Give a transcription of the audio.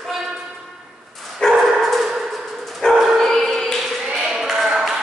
Yay, good girl.